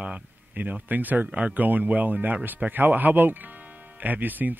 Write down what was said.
things are going well in that respect. How about, have you seen